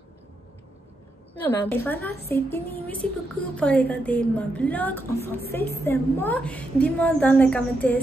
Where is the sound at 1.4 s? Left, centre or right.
Centre.